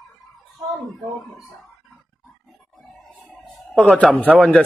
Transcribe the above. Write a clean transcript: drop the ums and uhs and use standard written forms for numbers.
差唔多其實。不過就唔使揾隻。